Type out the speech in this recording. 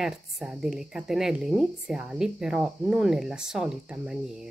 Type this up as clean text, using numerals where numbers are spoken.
Terza delle catenelle iniziali, però non nella solita maniera.